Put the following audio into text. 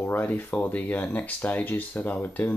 Ready for the next stages that I would do.